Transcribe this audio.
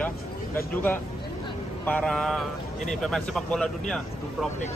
Dan juga para ini pemain sepak bola dunia, Dubrovnik.